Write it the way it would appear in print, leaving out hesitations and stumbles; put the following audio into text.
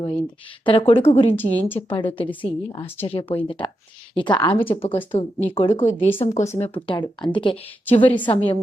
అయింది. తన కొడుకు గురించి ఏం చెప్పాడో తెలిసి ఆశ్చర్యపోయిందట. ఇక ఆమె చెప్పుకొస్తూ, నీ కొడుకు దేశం కోసమే పుట్టాడు, అందుకే చివరి సమయం.